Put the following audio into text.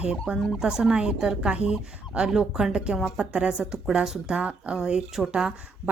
पण तसं नाही तर काही लोखंड किंवा पत्र्याचा तुकडासुद्धा एक छोटा.